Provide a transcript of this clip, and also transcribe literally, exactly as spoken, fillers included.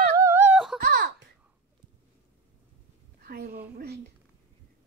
Up! Kylo Ren.